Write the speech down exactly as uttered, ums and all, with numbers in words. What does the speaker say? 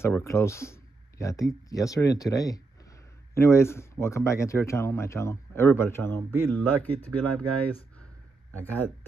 That were closed, yeah, I think yesterday and today. Anyways, welcome back into your channel, my channel, everybody's channel. Be lucky to be alive, guys. I got.